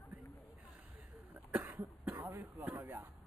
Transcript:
还没喝了别。